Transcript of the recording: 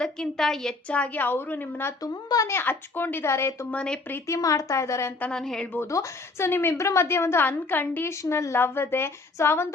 ಅದಕ್ಕಿಂತ ಹೆಚ್ಚಾಗಿ ಅವರು ನಿಮ್ಮನ್ನ ತುಂಬಾನೇ ಹಚ್ಕೊಂಡಿದ್ದಾರೆ, ತುಂಬಾನೇ ಪ್ರೀತಿ ಮಾಡ್ತಾ ಇದ್ದಾರೆ ಅಂತ ನಾನು ಹೇಳ್ಬೋದು. ಸೊ ನಿಮ್ಮಿಬ್ಬರ ಮಧ್ಯೆ ಒಂದು ಅನ್ಕಂಡೀಷನಲ್ ಲವ್ ಇದೆ. ಸೊ ಆ ಒಂದು